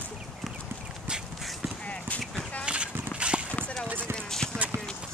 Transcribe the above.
Alright. I said I wasn't gonna start doing.